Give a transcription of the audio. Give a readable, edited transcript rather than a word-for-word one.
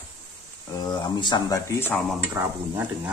Amisan tadi salmon kerapunya dengan.